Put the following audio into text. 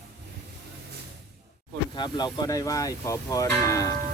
คนครับเราก็ได้ไหว้ขอพร